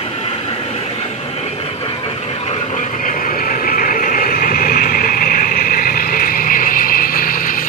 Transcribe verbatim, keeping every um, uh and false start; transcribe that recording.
(no speech)